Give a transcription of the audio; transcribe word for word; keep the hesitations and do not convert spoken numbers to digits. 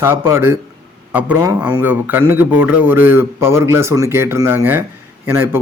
சாப்பாடு, அப்புறம் அவங்க கண்ணுக்கு போடுற ஒரு பவர் கிளாஸ் ஒன்று கேட்டிருந்தாங்க. ஏன்னா இப்போ.